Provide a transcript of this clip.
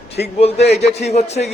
ঠিক বলতে এটা ঠিক হচ্ছে।